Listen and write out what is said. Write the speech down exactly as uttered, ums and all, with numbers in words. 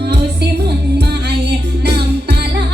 วสิเมืองใหม่น้ำตาไหล